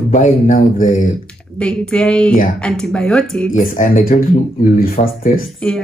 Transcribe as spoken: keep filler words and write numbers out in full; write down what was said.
Buying now the The U T I Yeah. antibiotics. Yes, and I told you we will first test. Yeah.